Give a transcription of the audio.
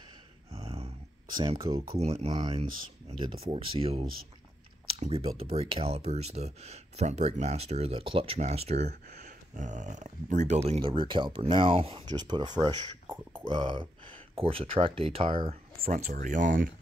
Samco coolant lines. I did the fork seals, rebuilt the brake calipers, the front brake master, the clutch master, rebuilding the rear caliper now. Just put a fresh Corsa track day tire. Front's already on.